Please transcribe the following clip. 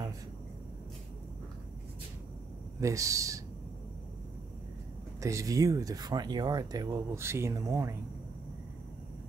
This view of the front yard that we will see in the morning.